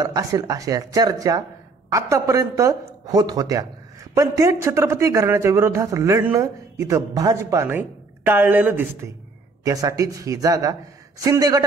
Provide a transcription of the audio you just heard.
असेल अशा चर्चा आतापर्यंत होत होत्या, पण थेट छत्रपती घराण्याच्या विरोधात लढणं इथं भाजपाने टाळलेलं दिसतंय. त्यासाठीच ही जागा शिंदे गटाला.